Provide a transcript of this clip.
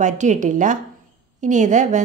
വറ്റിയിട്ടില്ല. ഇനി ഇത്